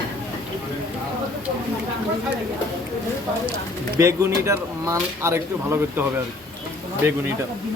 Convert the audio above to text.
বেগুনিটার মান আর একটু ভালো করতে হবে আর কি, বেগুনিটা।